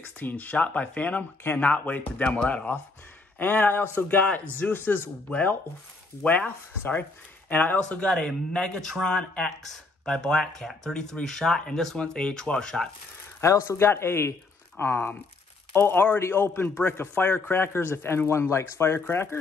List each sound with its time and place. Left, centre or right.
0.2 s speech: left
3.3 s a man's voice: left
8.1 s speech: centre
13.4 s a man's voice: left
16.2 s a man's voice: left